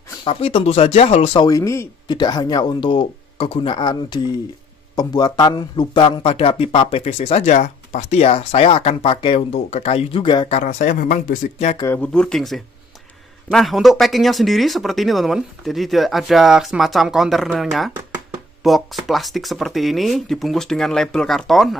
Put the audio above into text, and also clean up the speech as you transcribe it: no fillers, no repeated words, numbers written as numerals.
Tapi tentu saja hole saw ini tidak hanya untuk kegunaan di pembuatan lubang pada pipa PVC saja. Pasti ya saya akan pakai untuk ke kayu juga karena saya memang basicnya ke woodworking sih. Nah, untuk packingnya sendiri seperti ini teman-teman. Jadi ada semacam kontainernya, box plastik seperti ini dibungkus dengan label karton.